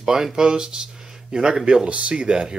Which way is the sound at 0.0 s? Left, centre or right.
Right.